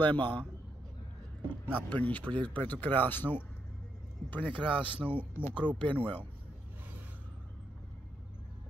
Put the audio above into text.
Naplníš, podívej, úplně tu krásnou, úplně krásnou mokrou pěnu, jo.